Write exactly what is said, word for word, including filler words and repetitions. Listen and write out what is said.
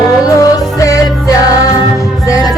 Голос серця, серця.